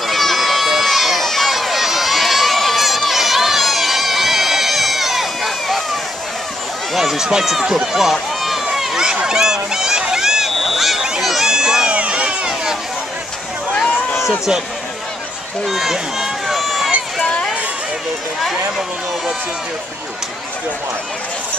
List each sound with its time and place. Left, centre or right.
0.0 s run: centre
6.9 s speech: centre
8.7 s a sound: centre
10.6 s a sound: centre
11.9 s run: right
15.6 s run: centre
17.2 s run: left